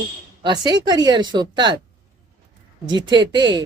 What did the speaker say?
असे करिअर शोधतात जिथे ते.